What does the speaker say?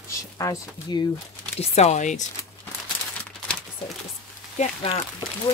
As you decide. So just get that, bring